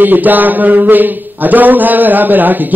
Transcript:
A diamond ring. I don't have it, but I can.